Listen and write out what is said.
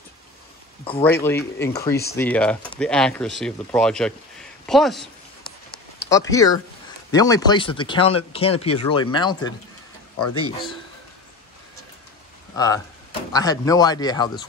Greatly increase the accuracy of the project. Plus, up here, the only place that the canopy is really mounted are these. I had no idea how this